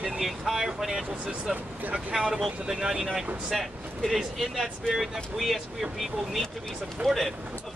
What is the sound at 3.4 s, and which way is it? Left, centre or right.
Speech, centre.